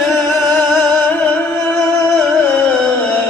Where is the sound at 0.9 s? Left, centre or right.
Left.